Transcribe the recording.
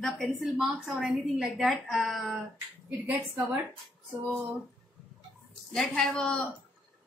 The pencil marks or anything like that, it gets covered. So let have a.